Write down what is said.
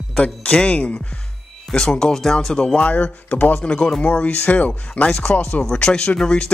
The game. This one goes down to the wire. The ball's going to go to Maurice Hill. Nice crossover. Trey shouldn't have reached.